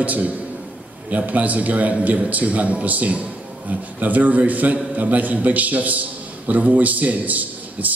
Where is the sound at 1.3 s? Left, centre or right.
Right.